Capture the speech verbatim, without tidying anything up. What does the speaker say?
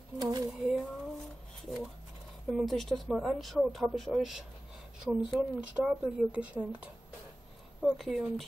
Mal her. So. Wenn man sich das mal anschaut, habe ich euch schon so einen Stapel hier geschenkt. Okay, und